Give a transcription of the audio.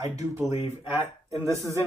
I do believe and this is in